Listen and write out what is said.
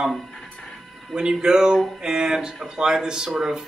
When you go and apply this sort of